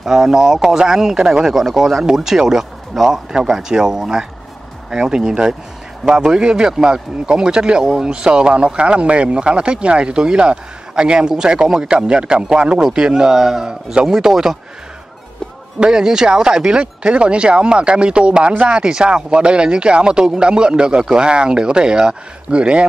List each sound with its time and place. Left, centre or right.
0.0 s speech: centre
15.8 s speech: centre